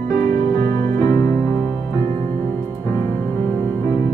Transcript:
(no speech)